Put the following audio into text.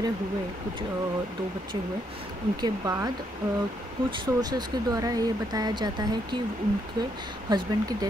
हुए, कुछ दो बच्चे हुए। उनके बाद कुछ सोर्सेस के द्वारा ये बताया जाता है कि उनके हस्बैंड की डेथ।